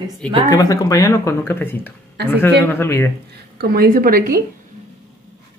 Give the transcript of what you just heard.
¿Y con qué vas a acompañarlo? Con un cafecito. Así que no se olvide. Como dice por aquí.